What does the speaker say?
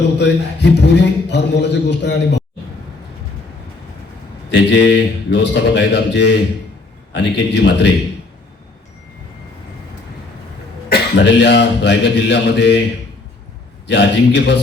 होतंय. ही पोरी फार मोलाची गोष्ट आहे आणि त्याचे व्यवस्थापक आहेत आमचे अनिकेतजी म्हात्रे. झालेल्या रायगड जिल्ह्यामध्ये जे अजिंक्यपद.